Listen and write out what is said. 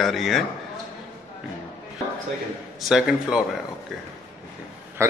आ रही है। Second floor है, ओके।